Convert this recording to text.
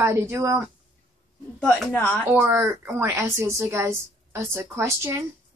Try to do them, but not. Or want to ask us guys a question.